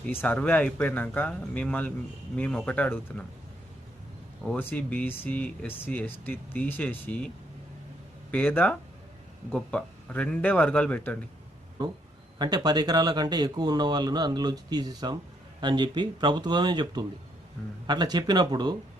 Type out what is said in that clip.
ఈ సర్వే అయిపోయినాక మేము ఒకటే అడుగుతున్నాం, OC BC SC ST తీసేసి పేద గొప్ప రెండే వర్గాలు పెట్టండి. అంటే 10 ఎకరాల కంటే ఎక్కువ ఉన్న వాళ్ళను అందులోంచి తీసేసాం అని చెప్పి ప్రభుత్వమే చెప్తుంది. అట్లా చెప్పినప్పుడు.